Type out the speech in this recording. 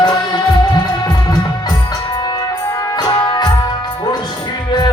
মুর্শিদের।